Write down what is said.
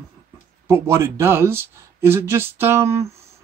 But what it does is it just,